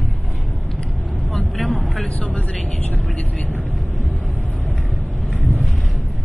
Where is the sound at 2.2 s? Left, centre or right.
Left.